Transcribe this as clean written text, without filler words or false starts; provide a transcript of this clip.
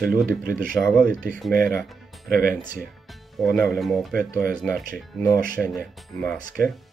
Ljudi pridržavali tih mera prevencije. Ponavljam opet, to je znači nošenje maske.